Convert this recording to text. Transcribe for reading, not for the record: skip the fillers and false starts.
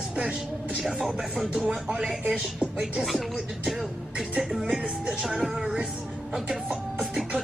Special, but you gotta fall back from doing all that ish. Wait, dancing with the devil. Could take the minutes, still tryna arrest. I don't give a fuck, I still.